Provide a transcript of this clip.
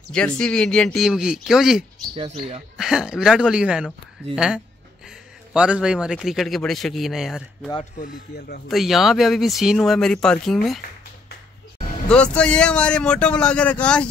Jersey भी Indian team की, क्यों जी? कैसे भैया? विराट कोहली के फैन हो? जी। हैं? पारस भाई हमारे क्रिकेट के बड़े शौकीन हैं यार। Virat Kohli, KL Rahul. तो यहाँ पे अभी भी सीन हुआ है मेरी पार्किंग में। दोस्तों ये हमारे मोटो ब्लॉगर आकाश।